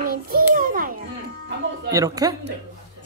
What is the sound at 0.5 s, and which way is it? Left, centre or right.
Children playing, right.